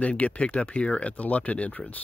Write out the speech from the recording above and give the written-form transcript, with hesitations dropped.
Then get picked up here at the Lupton entrance.